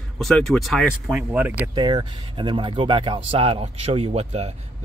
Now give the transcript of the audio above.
We'll set it to its highest point. We'll let it get there. And then when I go back outside, I'll show you what the